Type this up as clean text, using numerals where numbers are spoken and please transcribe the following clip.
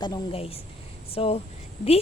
Tanong, guys. So, this